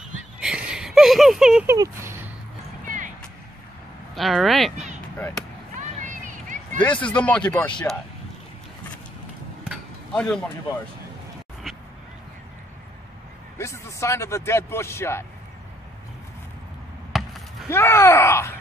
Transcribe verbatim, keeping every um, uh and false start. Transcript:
All right. All right. This is the monkey bar shot. Under the monkey bars. This is the sign of the dead bush shot. Yeah!